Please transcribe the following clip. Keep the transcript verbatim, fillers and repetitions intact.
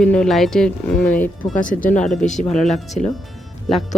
বিভিন্ন লাইটের মানে ফোকাসের জন্য আরও বেশি ভালো লাগছিল, লাগতো।